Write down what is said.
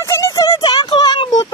Sinisunod sa ako ang buto.